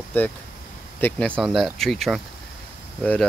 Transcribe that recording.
Thickness on that tree trunk. But